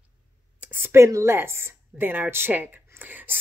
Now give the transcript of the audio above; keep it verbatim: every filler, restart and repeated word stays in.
spend less than our check.